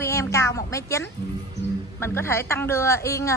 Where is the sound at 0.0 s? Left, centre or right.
Centre.